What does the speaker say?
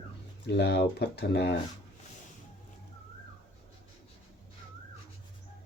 ลาวพัฒนา